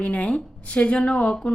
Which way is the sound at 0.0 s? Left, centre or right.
Left.